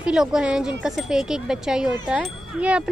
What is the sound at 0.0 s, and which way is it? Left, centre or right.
Speech, centre.